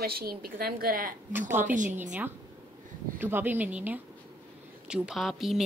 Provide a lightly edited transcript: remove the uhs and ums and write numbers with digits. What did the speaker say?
Machine because I'm good at claw machines. Menina. Do poppy menina. Do poppy.